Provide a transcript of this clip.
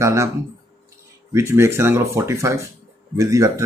निकालना है आपने, which makes an angle of 45 with the vector.